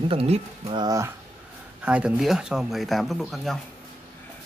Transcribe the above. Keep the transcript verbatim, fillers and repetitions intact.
Tầng líp và hai tầng đĩa cho mười tám tốc độ khác nhau.